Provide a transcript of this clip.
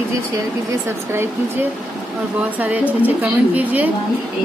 कीजिए, शेयर कीजिए, सब्सक्राइब कीजिए और बहुत सारे अच्छे अच्छे कमेंट कीजिए।